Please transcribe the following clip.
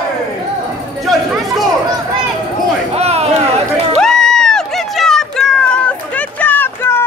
Judges, score! Point. Woo! Good job, girls! Good job, girls!